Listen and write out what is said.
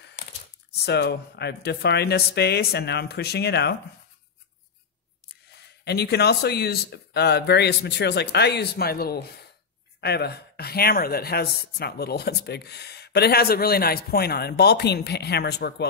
So I've defined a space and now I'm pushing it out. And you can also use various materials. Like I use my little, I have a hammer that has, it's not little, it's big, but it has a really nice point on it. And ball peen hammers work well.